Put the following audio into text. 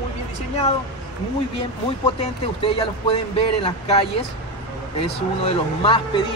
Muy bien diseñado, muy bien, muy potente. Ustedes ya los pueden ver en las calles. Es uno de los más pedidos.